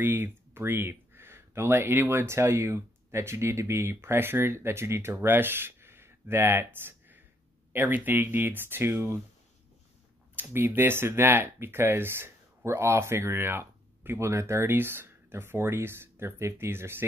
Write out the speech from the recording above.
Breathe, breathe. Don't let anyone tell you that you need to be pressured, that you need to rush, that everything needs to be this and that, because we're all figuring it out. People in their 30s, their 40s, their 50s, their 60s.